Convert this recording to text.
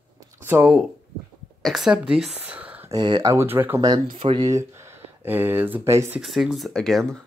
So, except this, I would recommend for you the basic things again.